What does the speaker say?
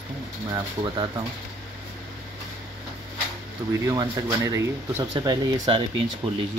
मैं आपको बताता हूँ, तो वीडियो में अंत तक बने रहिए। तो सबसे पहले ये सारे पेंच खोल लीजिए।